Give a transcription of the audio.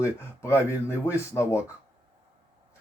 Правильний висновок.